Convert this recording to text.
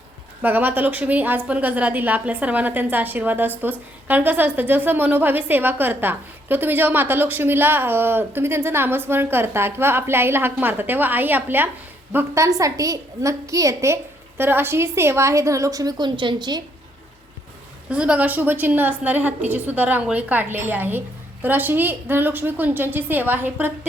बघा, माता लक्ष्मी आज पण गजरा दिला. आपल्या सर्वांना त्यांचा आशीर्वाद असतोच. कारण कसं असतं, जसं मनोभावे सेवा करता किंवा तुम्ही जेव्हा माता लक्ष्मीला तुम्ही त्यांचं नामस्मरण करता किंवा आपल्या आईला हाक मारता, तेव्हा आई आपल्या भक्तांसाठी नक्की येते. तर अशी ही सेवा आहे धनलक्ष्मी कुंचनची. तसंच बघा, शुभचिन्ह असणारे हत्तीची सुद्धा रांगोळी काढलेली आहे. तर अशी ही धनलक्ष्मी कुंचनची सेवा आहे. प्रत्येक.